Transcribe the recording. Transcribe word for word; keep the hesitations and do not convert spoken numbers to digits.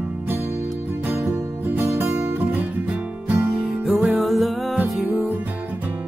Who will love you?